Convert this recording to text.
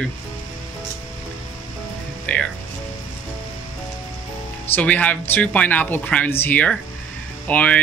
There. So we have two pineapple crowns here on.